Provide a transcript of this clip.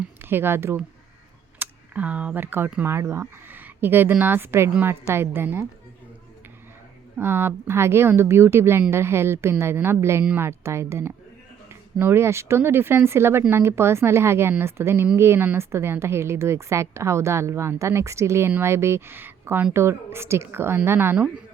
ಹೇಗಾದರೂ ವರ್ಕೌಟ್ ಮಾಡುವ. ಈಗ ಇದನ್ನು ಸ್ಪ್ರೆಡ್ ಮಾಡ್ತಾ ಇದ್ದೇನೆ. ಹಾಗೆ ಒಂದು ಬ್ಯೂಟಿ ಬ್ಲೆಂಡರ್ ಹೆಲ್ಪಿಂದ ಇದನ್ನು ಬ್ಲೆಂಡ್ ಮಾಡ್ತಾ ಇದ್ದೇನೆ. ನೋಡಿ, ಅಷ್ಟೊಂದು ಡಿಫ್ರೆನ್ಸ್ ಇಲ್ಲ, ಬಟ್ ನನಗೆ ಪರ್ಸ್ನಲಿ ಹಾಗೆ ಅನ್ನಿಸ್ತದೆ. ನಿಮಗೆ ಏನು ಅನ್ನಿಸ್ತದೆ ಅಂತ ಹೇಳಿದ್ದು ಎಕ್ಸಾಕ್ಟ್ ಹೌದಾ ಅಲ್ವಾ ಅಂತ. ನೆಕ್ಸ್ಟ್ ಇಲ್ಲಿ NY ಬೇ ಕಾಂಟೋರ್ ಸ್ಟಿಕ್ ಅಂತ ನಾನು.